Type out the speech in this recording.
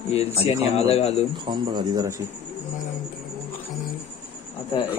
वेलची आणि आलं घालून. खाऊन बघ आधी जराशी. आता.